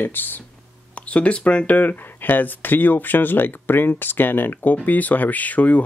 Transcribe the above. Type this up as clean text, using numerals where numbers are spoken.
So this printer has three options like print, scan and copy. So I will show you